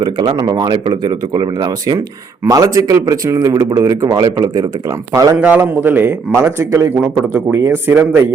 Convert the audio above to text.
நம்ம வாழைப்பழத்தை எடுத்துக்கொள்ள வேண்டியது அவசியம். மலச்சிக்கல் பிரச்சனையிலிருந்து விடுபடுவதற்கு வாழைப்பழத்தை எடுத்துக்கலாம். பழங்காலம் முதலே மலச்சிக்கலை குணப்படுத்தக்கூடிய சிறந்த